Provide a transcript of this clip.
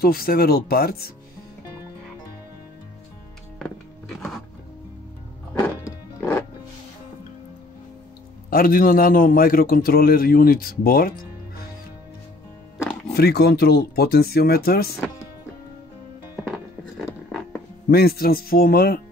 Of several parts. Arduino Nano microcontroller unit board, three control potentiometers, mains transformer.